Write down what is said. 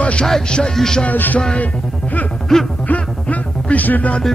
Shake, shake, you shake, shake. Fishing on the